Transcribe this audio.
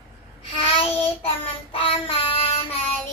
Hai teman-teman, hari